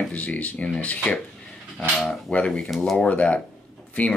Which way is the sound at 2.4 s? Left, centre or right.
Centre.